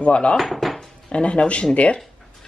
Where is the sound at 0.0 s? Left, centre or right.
Left.